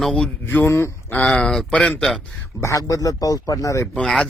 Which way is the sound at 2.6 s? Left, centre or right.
Right.